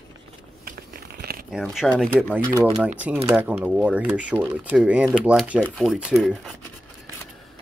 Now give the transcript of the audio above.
And I'm trying to get my UL19 back on the water here shortly too, and the Blackjack 42.